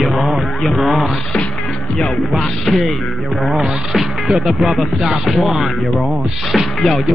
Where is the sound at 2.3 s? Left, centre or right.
Centre.